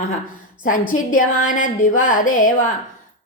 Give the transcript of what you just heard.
സഞ്ചിദ്യമാനദ്വിപാദേവ.